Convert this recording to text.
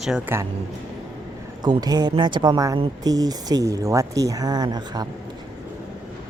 เจอกัน กรุงเทพน่าจะประมาณตี 4หรือว่าตี 5นะครับ